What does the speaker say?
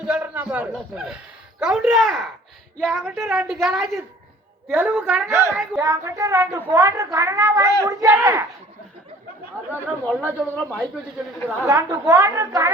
சொல்றேன் பாரு. கவுண்டரா, என்கிட்ட 2 கலாச்சி தெலுங்கு கடனா வாங்கி, என்கிட்ட 2 குவார்டர் கடனா வாங்கி குடிச்சாரு. மொல்லா சொல்லுறா, மைக் வச்சு சொல்லிட்டு. 2 குவார்டர்.